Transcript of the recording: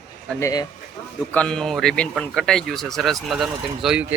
અને દુકાનનું રિબિન પણ કટાઈ ગયું છે સરસ મજાનું. તમે જોયું કે.